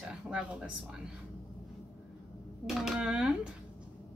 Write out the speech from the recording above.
To level this one. One.